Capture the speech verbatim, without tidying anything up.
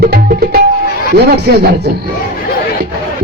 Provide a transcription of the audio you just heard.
हे बघ शेजारचं.